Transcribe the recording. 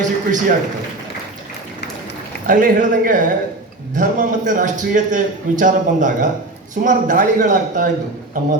ಖುಷಿ ಆಗ್ತದೆ. ಆಗಲೇ ಹೇಳ್ದಂಗೆ ಧರ್ಮ ಮತ್ತು ರಾಷ್ಟ್ರೀಯತೆ ವಿಚಾರ ಬಂದಾಗ ಸುಮಾರು ದಾಳಿಗಳಾಗ್ತಾ ಇದ್ವು ನಮ್ಮ.